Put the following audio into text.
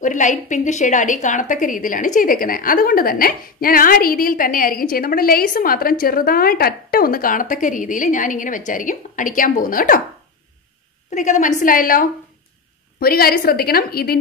ഒരു light pink shade അടി കാണത്തക്ക രീതിയിലാണ് ചെയ്തേക്കുന്നത്. അതുകൊണ്ട് തന്നെ ഞാൻ ആ രീതിയിൽ തന്നെയായിരിക്കും ചെയ്യുന്നത്. നമ്മുടെ ലേസ് മാത്രം ചെറുതായിട്ട് അറ്റം ഒന്ന് കാണത്തക്ക രീതിയിൽ ഞാനിങ്ങനെ വെച്ചായിരിക്കും അടിക്കാൻ പോകുന്നത് കേട്ടോ. നിങ്ങൾക്കത് മനസ്സിലായല്ലോ. ഒരു കാര്യം ശ്രദ്ധിക്കണം, ഇതിന്റെ